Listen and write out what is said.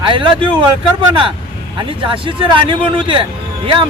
अहिल्यादेवी होळकर बना आणि झाशीची राणी बनू दे, हे.